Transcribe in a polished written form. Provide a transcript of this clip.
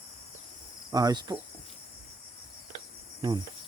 Ayos po. Yun.